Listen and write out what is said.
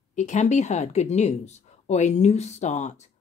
It can be heard good news or a new start.